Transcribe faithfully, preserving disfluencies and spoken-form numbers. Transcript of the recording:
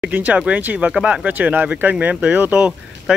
Kính chào quý anh chị và các bạn quay trở lại với kênh của em Tới ô tô. Thời